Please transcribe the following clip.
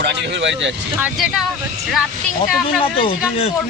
রানী বাড়িতে যাচ্ছি। আর যেটা রাফটিংটা আমরা ভেবেছিলাম করবো।